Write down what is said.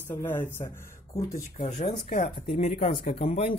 Представляется курточка женская от американской компании.